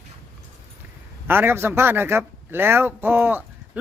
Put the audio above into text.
นะครับสัมภาษณ์นะครับ แล้วพอ